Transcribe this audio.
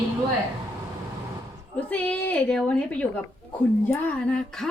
ด้วย ดูสิเดี๋ยววันนี้ไปอยู่กับคุณย่านะคะ